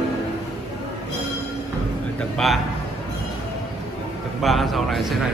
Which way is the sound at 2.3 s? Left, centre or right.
Centre.